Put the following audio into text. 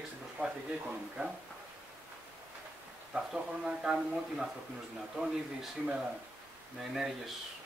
Την προσπάθεια και οικονομικά. Ταυτόχρονα κάνουμε ό,τι είναι ανθρωπίνως δυνατόν. Ήδη σήμερα με ενέργειες.